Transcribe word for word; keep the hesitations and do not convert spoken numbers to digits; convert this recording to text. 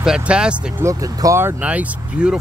Fantastic looking car, nice, beautiful.